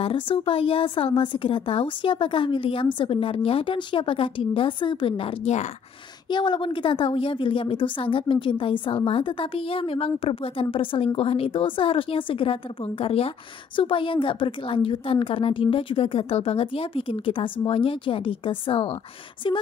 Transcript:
Supaya Salma segera tahu siapakah William sebenarnya dan siapakah Dinda sebenarnya. Ya walaupun kita tahu ya William itu sangat mencintai Salma, tetapi ya memang perbuatan perselingkuhan itu seharusnya segera terbongkar ya, supaya nggak berkelanjutan karena Dinda juga gatel banget ya bikin kita semuanya jadi kesel. Simak.